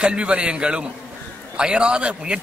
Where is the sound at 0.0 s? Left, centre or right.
Centre.